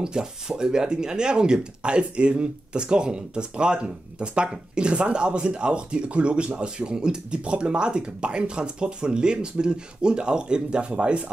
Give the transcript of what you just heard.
Der vollwertigen Ernährung gibt, als eben das Kochen und das Braten und das Backen. Interessant aber sind auch die ökologischen Ausführungen und die Problematik beim Transport von Lebensmitteln und auch eben der Verweis.